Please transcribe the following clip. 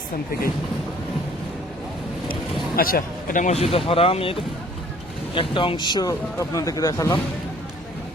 স্থান থেকেই। আচ্ছা, এটা মসজিদ হারামের একটা অংশ আপনাদেরকে দেখালাম।